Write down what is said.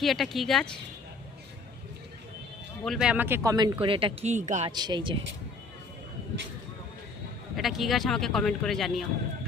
কি এটা কি গাছ বলবে আমাকে কমেন্ট করে, এটা কি গাছ? এই যে এটা কি গাছ আমাকে কমেন্ট করে জানিও।